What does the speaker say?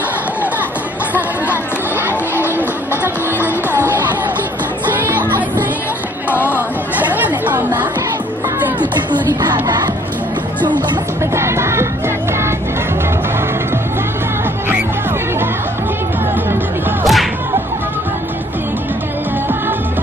사랑같이 반짝이는 거 내 엄마 Thank you 우리 바다 좋은 것만 담아.